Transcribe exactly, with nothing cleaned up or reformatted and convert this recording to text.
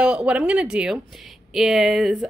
So what I'm gonna do is